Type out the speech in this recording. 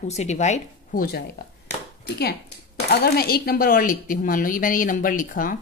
2 से डिवाइड हो जाएगा। ठीक है, तो अगर मैं एक नंबर और लिखती हूँ, मान लो ये मैंने ये नंबर लिखा।